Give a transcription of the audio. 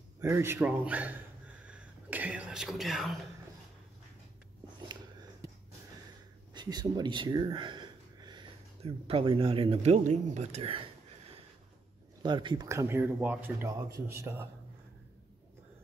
Very strong. Okay, let's go down. See, somebody's here. They're probably not in the building, but they're a lot of people come here to walk their dogs and stuff.